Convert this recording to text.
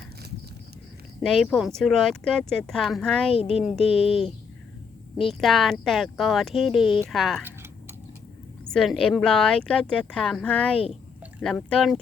ในผงชูรสก็จะทำให้ดินดี มีการแตกกอที่ดีค่ะ ส่วนเอ็มร้อยก็จะทำให้ลำต้น